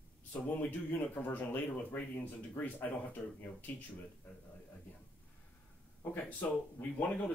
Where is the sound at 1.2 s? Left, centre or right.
Left.